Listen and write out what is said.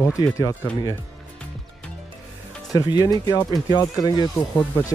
बहुत ही एहतियात करनी है। सिर्फ ये नहीं कि आप एहतियात करेंगे तो ख़ुद बचेंगे।